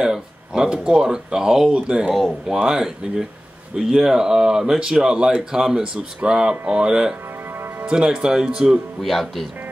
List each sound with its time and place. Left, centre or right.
0.0 s speech: centre
2.1 s speech: centre
9.0 s speech: centre